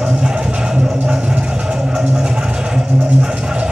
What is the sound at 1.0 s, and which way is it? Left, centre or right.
Vehicle, right.